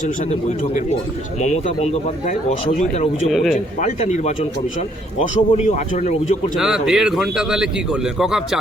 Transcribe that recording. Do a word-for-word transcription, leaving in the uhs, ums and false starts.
সাথে বৈঠকের পর মমতা বন্দ্যোপাধ্যায় অসহযোগিতার অভিযোগ করছেন, পাল্টা নির্বাচন কমিশন অশোভনীয় আচরণের অভিযোগ করছেন। না না, দেড় ঘন্টা তাহলে কি করলেন? ক কাপ চা?